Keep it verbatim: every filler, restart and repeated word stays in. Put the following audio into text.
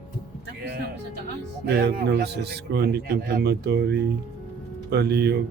Tapos na ako sa taas. Diagnosis, chronic inflammatory polio.